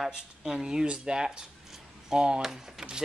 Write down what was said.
And use that on